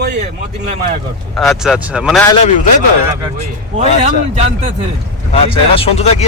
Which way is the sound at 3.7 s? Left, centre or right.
Right.